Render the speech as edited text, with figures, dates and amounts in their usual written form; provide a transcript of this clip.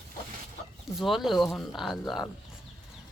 জলে ওহন।